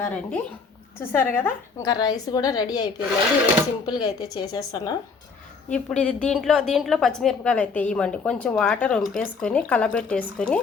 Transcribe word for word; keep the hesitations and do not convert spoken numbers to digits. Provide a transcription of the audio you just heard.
రండి, చూసారు కదా, ఇంకా రైస్ కూడా రెడీ అయిపోయిందండి. ఈరోజు సింపుల్గా అయితే చేసేస్తాను. ఇప్పుడు ఇది దీంట్లో దీంట్లో పచ్చిమిరపకాయలు అయితే వేయమండి. కొంచెం వాటర్ వంపేసుకొని కలబెట్టేసుకొని.